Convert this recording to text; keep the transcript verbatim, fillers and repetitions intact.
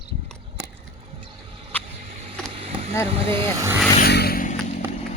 नर्मदे.